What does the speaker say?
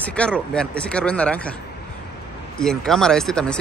Ese carro, vean, ese carro es naranja. Y en cámara este también se